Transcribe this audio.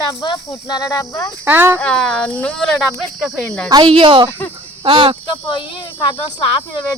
డబ్బా, పుట్నాల డబ్బా, నువ్వుల డబ్బా ఎత్తుకపోయింది. అయ్యో. ఎత్తుకపోయి కథ స్లాబ్ మీద.